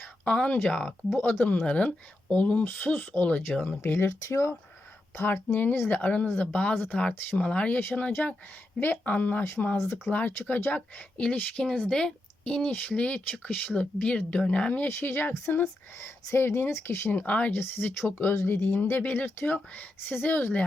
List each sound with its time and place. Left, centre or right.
0.3 s speech: centre
3.8 s speech: left
5.1 s speech: left
7.8 s speech: left
14.8 s speech: left
17.2 s speech: left
17.5 s speech: left